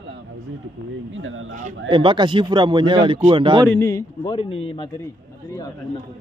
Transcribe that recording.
Mimi ndalala hapa. Mpaka Shifra mwenyewe alikuwa ndani. Ngori ni mathri. Mathri hakuna.